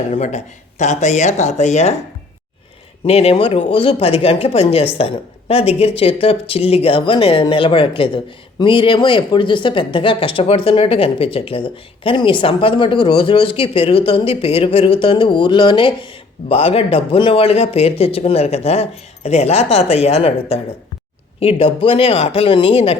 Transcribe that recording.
అనమాట. తాతయ్య తాతయ్య, నేనేమో రోజు 10 గంటలు పనిచేస్తాను, నా దగ్గర చేతిలో చిల్లి గవ్వ నిలబడట్లేదు. మీరేమో ఎప్పుడు చూస్తే పెద్దగా కష్టపడుతున్నట్టు కనిపించట్లేదు. కానీ మీ సంపద మటుకు రోజు రోజుకి పెరుగుతోంది, పేరు పెరుగుతోంది, ఊర్లోనే బాగా డబ్బున్న వాళ్ళుగా పేరు తెచ్చుకున్నారు కదా, అది ఎలా తాతయ్య అని అడుగుతాడు. ఈ డబ్బు అనే ఆటలోని నాకు